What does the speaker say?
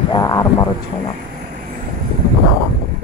አርመሮቼ ነው።